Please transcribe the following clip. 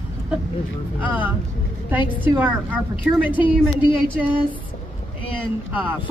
Thanks to our procurement team at DHS and